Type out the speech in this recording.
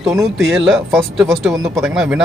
97 first வந்து பார்த்தீங்கன்னா.